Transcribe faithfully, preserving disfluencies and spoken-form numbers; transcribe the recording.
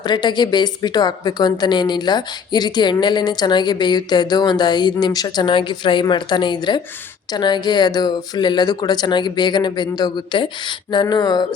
ಸಪ್ರೇಟಾಗಿ ಬೇಯಿಸ್ಬಿಟ್ಟು ಹಾಕಬೇಕು ಅಂತನೇನಿಲ್ಲ, ಈ ರೀತಿ ಎಣ್ಣೆಲೇ ಚೆನ್ನಾಗಿ ಬೇಯುತ್ತೆ ಅದು. ಒಂದು ಐದು ನಿಮಿಷ ಚೆನ್ನಾಗಿ ಫ್ರೈ ಮಾಡ್ತಾನೆ ಇದ್ದರೆ ಚೆನ್ನಾಗಿ ಅದು ಫುಲ್ ಎಲ್ಲದೂ ಕೂಡ ಚೆನ್ನಾಗಿ ಬೇಗನೆ ಬೆಂದೋಗುತ್ತೆ. ನಾನು.